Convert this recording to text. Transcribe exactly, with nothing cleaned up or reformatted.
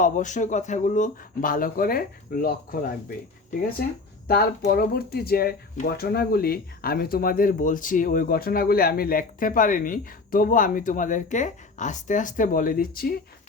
অবশ্যই কথাগুলো ভালো করে লক্ষ্য রাখবে, ঠিক আছে? তার পরবর্তী যে ঘটনাগুলি আমি তোমাদের বলছি, ওই ঘটনাগুলি আমি লিখতে পারিনি, তবু আমি তোমাদেরকে আস্তে আস্তে বলে দিচ্ছি।